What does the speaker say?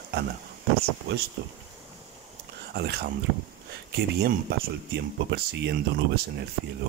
Ana, por supuesto. Alejandro, qué bien paso el tiempo persiguiendo nubes en el cielo.